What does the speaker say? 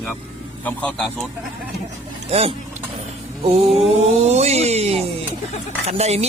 ครับ คำเข้าตาสด เอ้ย โอ้ย คันได้เมี